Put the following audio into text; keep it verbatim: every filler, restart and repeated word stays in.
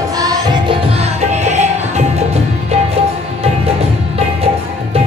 भारत माँ के हम।